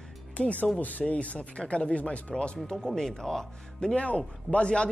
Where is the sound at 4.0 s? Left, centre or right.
Left.